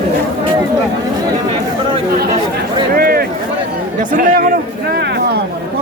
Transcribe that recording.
গেছেন না এখনো?